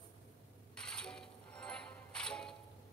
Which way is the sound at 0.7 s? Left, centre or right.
Centre.